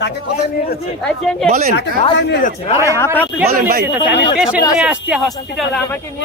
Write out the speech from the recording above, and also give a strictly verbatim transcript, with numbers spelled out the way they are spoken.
বলেন। বলেন ভাই। আমি পেশেন্ট নিয়ে আসছি হসপিটালে, আমাকে নিয়ে।